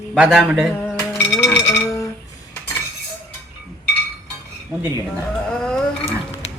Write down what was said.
ബദാം ഇട്. മുന്തിരി ഇടുന്ന.